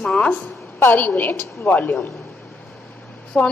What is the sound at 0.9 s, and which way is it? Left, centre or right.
A woman's voice, left.